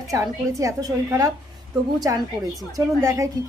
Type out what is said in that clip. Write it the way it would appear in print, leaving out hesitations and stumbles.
চান করেছি, এত শরীর খারাপ তবুও চান করেছি। চলুন দেখাই কি।